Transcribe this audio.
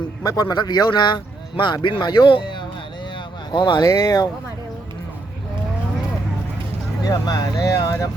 ไม่ปอนมาสักเดียวนะ มาบินมาโย อ๋อมาแล้ว มาเร็ว เนี่ยมาแล้ว